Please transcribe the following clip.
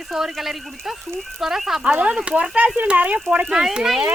சோறு கிளறி கொடுத்தா சூப்பரா சாப்பிடுவாங்க. அதோட அந்த புரட்டாசியில நிறைய புடைச்சிருச்சு.